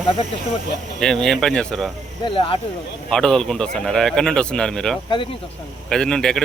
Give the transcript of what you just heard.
నా పేరు కృష్ణమూర్తి. ఏం పని చేస్తారు? ఇదే ఆటో. ఆటో తోలుకుంటూ వస్తున్నారా? ఎక్కడి నుండి వస్తున్నారు మీరు? కదిరి నుంచి వస్తాను. కదిరి నుండి ఎక్కడ?